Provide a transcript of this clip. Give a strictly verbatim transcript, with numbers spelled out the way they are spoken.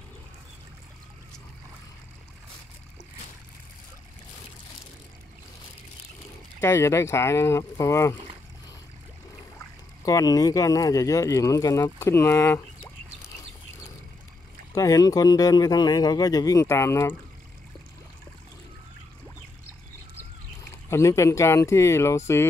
ใกล้จะได้ขายนะครับเพราะว่า ก้อนนี้ก็น่าจะเยอะอยู่เหมือนกันนะครับขึ้นมา ถ้าเห็นคนเดินไปทางไหนเขาก็จะวิ่งตามนะครับ อันนี้เป็นการที่เราซื้อ